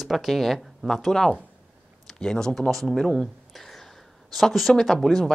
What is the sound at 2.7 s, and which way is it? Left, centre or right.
Speech, centre.